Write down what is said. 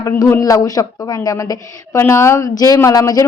आपण धुवून लावू शकतो भांड्यामध्ये. पण जे मला म्हणजे.